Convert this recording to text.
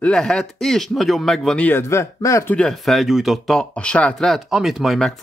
Lehet, és nagyon meg van ijedve, mert ugye felgyújtotta a sátrát, amit majd meg